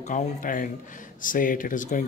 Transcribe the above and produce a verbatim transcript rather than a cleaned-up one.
Count and say it, it is going.